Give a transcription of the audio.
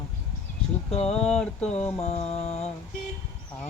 শুকর তোমার।